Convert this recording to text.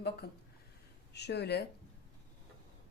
Bakın şöyle.